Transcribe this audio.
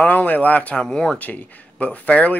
Not only a lifetime warranty, but fairly